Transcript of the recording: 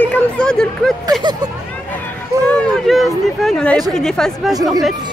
Comme ça, de le côté. Oh mon dieu, Stéphane, on avait pris des fast-pass en fait.